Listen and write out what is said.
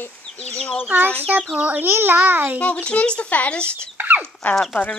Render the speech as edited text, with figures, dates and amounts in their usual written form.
Eating all the time. I suppose like. Well, which one's the fattest? Butter.